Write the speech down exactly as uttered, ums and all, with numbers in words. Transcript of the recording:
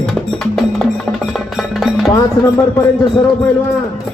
पाच नंबर पर्यंत सर्व पैलवान.